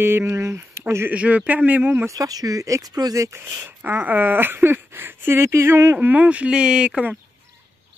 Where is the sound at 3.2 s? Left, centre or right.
Right.